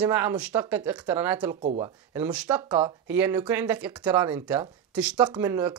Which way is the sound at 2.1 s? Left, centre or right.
Centre.